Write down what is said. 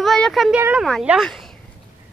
Voglio cambiare la maglia.